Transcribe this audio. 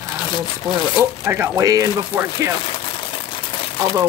Don't spoil it. Oh, I got way in before Kim. Although